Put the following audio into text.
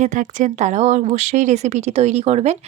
থাকছেন তারাও অবশ্যই রেসিপিটি তৈরি করবেন।